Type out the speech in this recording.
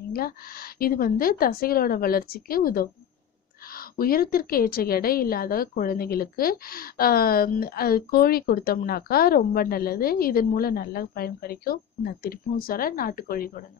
சரிங்களா? இது வந்து தசைகளோட வளர்ச்சிக்கு உதவும். உயரத்திற்கு ஏற்ற எடை இல்லாத குழந்தைகளுக்கு அது கோழி கொடுத்தோம்னாக்கா ரொம்ப நல்லது. இதன் மூலம் நல்ல பயன் கிடைக்கும். நான் திருப்பியும் சொல்கிறேன், நாட்டுக்கோழி கொடுங்க.